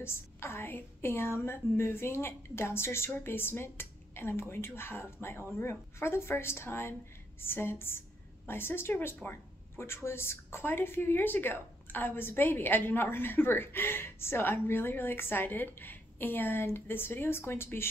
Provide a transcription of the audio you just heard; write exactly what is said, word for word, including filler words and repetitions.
I am moving downstairs to our basement and I'm going to have my own room for the first time since my sister was born, which was quite a few years ago. I was a baby, I do not remember. So I'm really, really excited, and this video is going to be